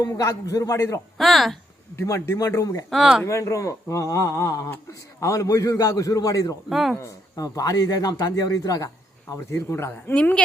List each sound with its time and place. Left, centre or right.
0.0 s a man's voice: left
1.2 s speech: centre
2.0 s speech: left
2.9 s speech: centre
3.2 s a man's voice: left
6.7 s speech: centre
7.0 s a man's voice: left
9.3 s speech: left
10.2 s speech: centre